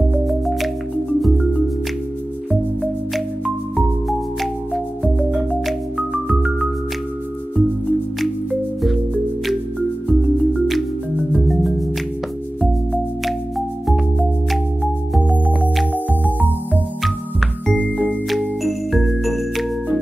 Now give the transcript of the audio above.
(no speech)